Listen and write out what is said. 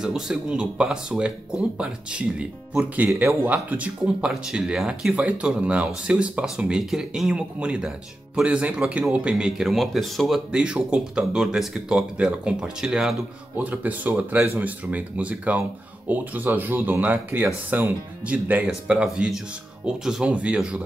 O segundo passo é compartilhe, porque é o ato de compartilhar que vai tornar o seu espaço maker em uma comunidade. Por exemplo, aqui no Open Maker, uma pessoa deixa o computador desktop dela compartilhado, outra pessoa traz um instrumento musical, outros ajudam na criação de ideias para vídeos, outros vão vir ajudar.